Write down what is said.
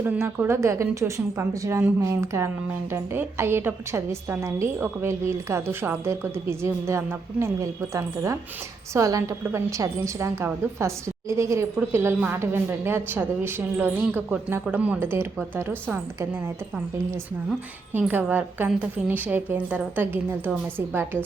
ఉన్నా కూడా గగన్ ట్యూషన్కి పంపించడానికి మెయిన్ కారణం ఏంటంటే అయ్యేటప్పుడు చదివిస్తానండి. ఒకవేళ వీలు కాదు, షాప్ దగ్గర కొద్దిగా బిజీ ఉంది అన్నప్పుడు నేను వెళ్ళిపోతాను కదా. సో అలాంటప్పుడు వాడిని చదివించడానికి అవ్వదు. ఫస్ట్ తల్లి దగ్గర ఎప్పుడు పిల్లలు మాట వినరండి, అది చదువు విషయంలోనే. ఇంకా కొట్టినా కూడా మొండితేరిపోతారు. సో అందుకని నేనైతే పంపించేస్తున్నాను. ఇంకా వర్క్ అంతా ఫినిష్ అయిపోయిన తర్వాత గిన్నెలు తోమేసి బట్టలు.